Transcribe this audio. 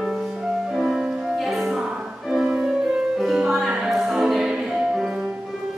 Yes, Mama. Keep on, Amaryllis, I'll be there in a minute.